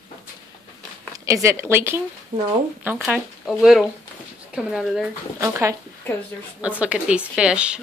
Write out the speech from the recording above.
Is it leaking? No. Okay. A little. It's coming out of there. Okay. Because there's Let's look at these fish.